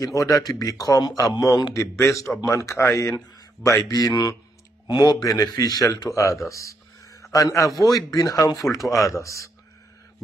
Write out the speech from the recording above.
In order to become among the best of mankind by being more beneficial to others and avoid being harmful to others.